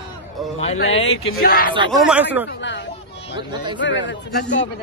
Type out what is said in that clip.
My leg, give me that. Oh, my Instagram. Wait, let's go over there.